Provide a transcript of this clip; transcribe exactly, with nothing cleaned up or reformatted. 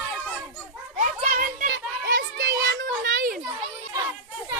S K N nine.